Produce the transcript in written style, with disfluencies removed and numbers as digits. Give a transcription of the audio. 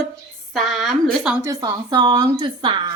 3 หรือ 2.2 2.3